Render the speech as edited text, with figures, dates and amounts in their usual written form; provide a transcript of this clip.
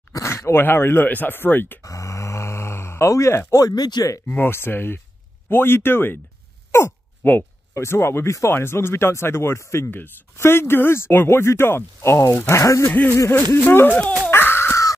Oi, Harry, look, it's that freak. Oh, yeah. Oi, midget. Mossy. What are you doing? Oh. Whoa. Oh, it's all right, we'll be fine as long as we don't say the word fingers. Fingers? Oi, what have you done? Oh.